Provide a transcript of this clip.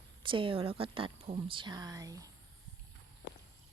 เจลแล้วก็ตัดผมชาย